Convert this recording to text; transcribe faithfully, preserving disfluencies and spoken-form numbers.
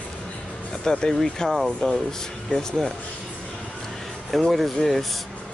I thought they recalled those. Guess not. And what is this?